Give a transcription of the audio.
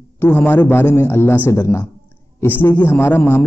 तू हमारे बारे में अल्लाह से डरना, इसलिए कि हमारा मामला।